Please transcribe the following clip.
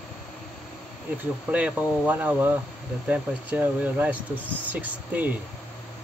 If you play for 1 hour, the temperature will rise to 60.